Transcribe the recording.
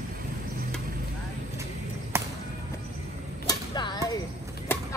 Đây.